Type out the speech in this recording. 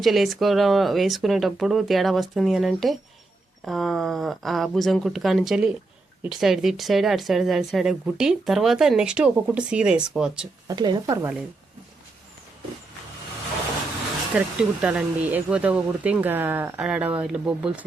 వేసుకునేటప్పుడు తేడా వస్తుంది అని అంటే ఆ భుజం కుట్టు కానించి ఇటు సైడ్ ఇటు సైడ్ అటు సైడ్ అటు సైడ్ కుట్టి తర్వాత నెక్స్ట్ ఒక కుట్టు సీదా వేసుకోవచ్చు, అట్లయినా పర్వాలేదు. కరెక్ట్ కుట్టాలండి, ఎక్కువ తక్కువ కుడితే ఇంకా ఆడ ఇట్లా బొబ్బులు.